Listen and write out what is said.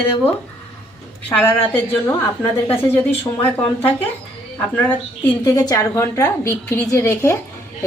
দেবো সারা রাতের জন্য। আপনাদের কাছে যদি সময় কম থাকে আপনারা 3 থেকে 4 ঘন্টা ডিপ ফ্রিজে রেখে।